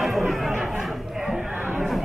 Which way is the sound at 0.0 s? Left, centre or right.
Centre.